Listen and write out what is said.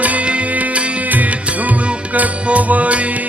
झुळूक कोवळी.